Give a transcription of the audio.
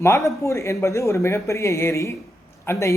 மாதப்பூர் என்பது ஒரு மிகப்பெரிய ஏரி. அந்த